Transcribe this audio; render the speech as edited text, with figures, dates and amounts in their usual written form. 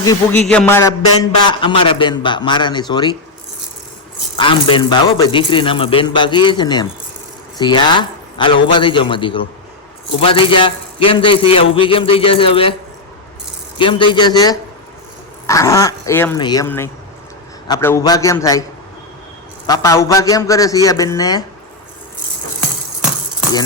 પૂગી ગયા મારા બેન બા, અમારા બેન બા, મારા નહીં, સોરી, આમ બેન બા હો ભાઈ, દીકરીને અમે બેન બા કહીએ છીએ ને એમ. સિયા, હાલો ઊભા થઈ જાઓ, મારો દીકરો ઊભા થઈ જા. કેમ થઈ સિયા ઊભી? કેમ થઈ જશે હવે? કેમ થઈ જશે? હા, એમ નહીં, એમ નહીં. આપણે ઊભા કેમ થાય? પાપા ઊભા કેમ કરે સિયા બેનને?